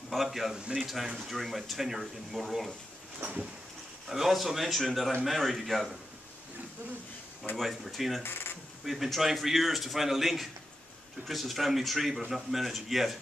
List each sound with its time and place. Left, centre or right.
0.1 s a man's voice: centre
3.2 s a sound: right
4.1 s a man's voice: centre
7.5 s a man's voice: centre
8.2 s speech: left
8.8 s a man's voice: centre